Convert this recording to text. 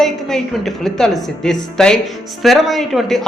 లాభదాయకమైనటువంటి ఫలితాలు సిద్ధిస్తాయి. స్థిరమైనటువంటి